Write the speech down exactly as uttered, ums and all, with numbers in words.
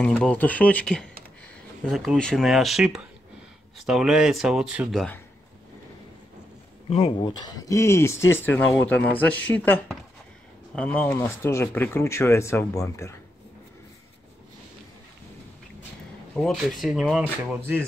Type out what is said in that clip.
Они болтушочки закрученные, а шип вставляется вот сюда. Ну вот. И, естественно, вот она защита. Она у нас тоже прикручивается в бампер. Вот и все нюансы. Вот здесь.